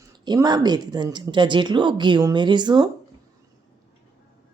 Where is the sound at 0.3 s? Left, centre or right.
Centre.